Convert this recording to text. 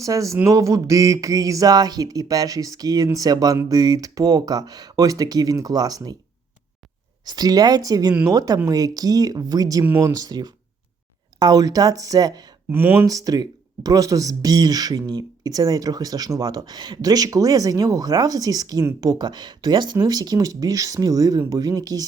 Це знову дикий захід, і перший скін — це бандит Пока. Ось такий він класний. Стріляється він нотами, які в виді монстрів. А ульта — це монстри просто збільшені. І це навіть трохи страшнувато. До речі, коли я за нього грав, за цей скін Пока, то я становився якимось більш сміливим, бо він якийсь.